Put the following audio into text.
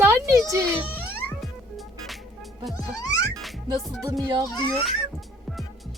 Anneciğim. Bak bak. Nasıl da miyavlıyor.